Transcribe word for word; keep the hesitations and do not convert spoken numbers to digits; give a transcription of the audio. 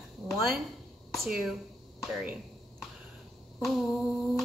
One, two, three. Ooh.